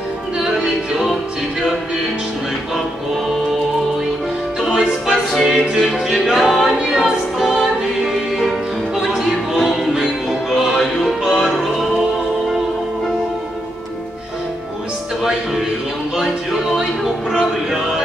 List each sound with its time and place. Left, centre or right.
0.4 s music: centre
4.6 s music: centre
6.7 s music: centre
8.9 s music: centre
9.2 s music: centre
16.7 s music: centre